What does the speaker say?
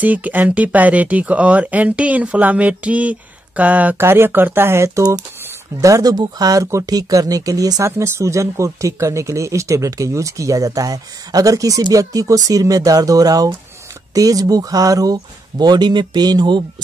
Antipyretic और anti inflammatory का कार्य करता है। तो दर्द बुखार को ठीक करने के लिए, साथ में सूजन को ठीक करने के लिए इस टेबलेट का यूज किया जाता है। अगर किसी व्यक्ति को सिर में दर्द हो रहा हो, तेज बुखार हो, बॉडी में पेन हो,